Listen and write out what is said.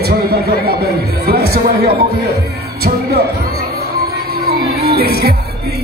Turn it back up now, baby. Blast it right here, I'm over here. Turn it up.